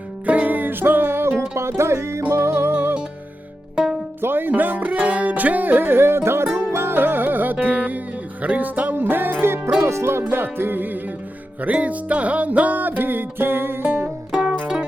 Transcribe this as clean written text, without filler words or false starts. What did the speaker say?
Крижма упадаймо, той нам рече дарувати, Христа в небі прославляти, Христа навіки.